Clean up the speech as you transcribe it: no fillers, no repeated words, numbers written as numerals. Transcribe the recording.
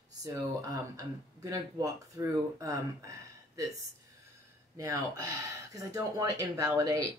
So I'm gonna walk through this now because I don't want to invalidate.